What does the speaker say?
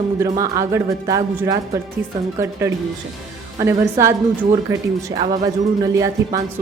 સમુદ્રમાં આગળ વધતા ગુજરાત પરથી સંકટ ટળ્યું છે અને વરસાદનું જોર ઘટ્યું છે. આ વાવાઝોડું નલિયાથી 500